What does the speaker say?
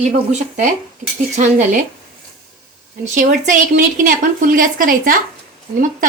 बघू शकताय किती छान झाले. आणि शेवटचं 1 मिनिट की नाही आपण फुल गॅस करायचा आणि मग.